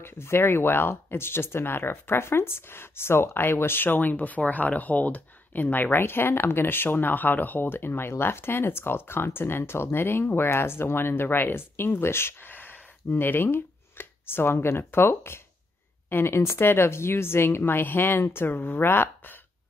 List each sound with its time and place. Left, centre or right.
0.0 s speech: left